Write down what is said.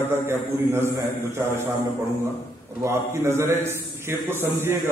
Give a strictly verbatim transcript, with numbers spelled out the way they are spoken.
था क्या पूरी नज्म है, दो चार अशार में पढ़ूंगा और वो आपकी नजर है, इस शेर को समझिएगा।